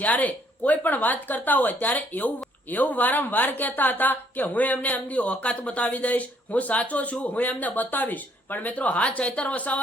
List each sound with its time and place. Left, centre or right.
0.0 s speech: left